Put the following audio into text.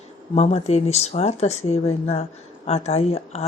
ಮಮತೆ, ನಿಸ್ವಾರ್ಥ ಸೇವೆಯನ್ನು ಆ ತಾಯಿಯ.